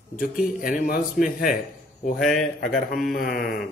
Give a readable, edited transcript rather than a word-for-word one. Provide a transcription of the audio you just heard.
जो कि एनिमल्स में है वो है, अगर हम।